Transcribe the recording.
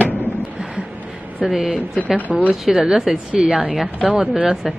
这里就跟服务区的热水器一样，你看这么多热水。